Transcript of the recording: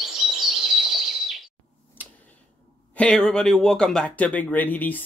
Hey everybody, welcome back to Big Red EDC.